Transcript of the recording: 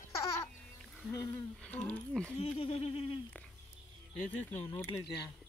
వేసేసినావు నోట్లో.